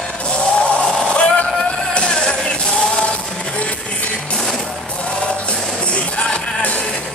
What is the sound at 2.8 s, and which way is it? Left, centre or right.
Music, left.